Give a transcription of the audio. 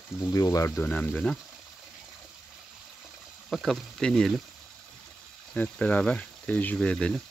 Buluyorlar dönem dönem. Bakalım, deneyelim. Hep beraber tecrübe edelim.